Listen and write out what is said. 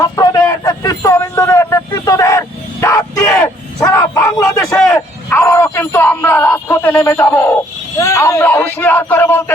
ছাত্রদের নেতৃত্ববৃন্দদের নেতৃত্বদের ডাক দিয়ে সারা বাংলাদেশে আবারও কিন্তু আমরা রাজপথে নেমে যাব। আমরা হুঁশিয়ার করে বলতে।